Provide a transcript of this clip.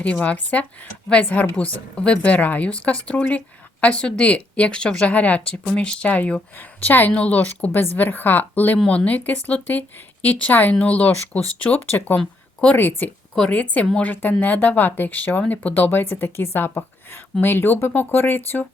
Нагрівався, весь гарбуз вибираю з каструлі, а сюди, якщо вже гарячий, поміщаю чайну ложку без верха лимонної кислоти і чайну ложку з чубчиком кориці. Кориці можете не давати, якщо вам не подобається такий запах. Ми любимо корицю.